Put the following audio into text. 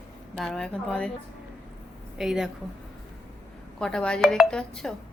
দাঁড়াও এখন তোমাদের, এই দেখো কটা বাজে দেখতে পাচ্ছ?